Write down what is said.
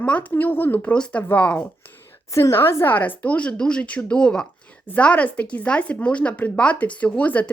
Аромат в нього ну просто вау. Ціна зараз теж дуже чудова. Зараз такий засіб можна придбати всього за